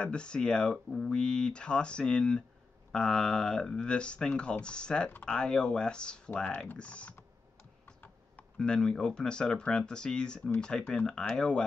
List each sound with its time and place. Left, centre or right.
0.0 s speech: centre
7.8 s computer keyboard: left
8.5 s speech: centre